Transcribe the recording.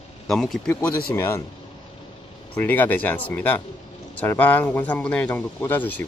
너무 깊이 꽂으시면 분리가 되지 않습니다. 절반 혹은 3분의 1 정도 꽂아주시고.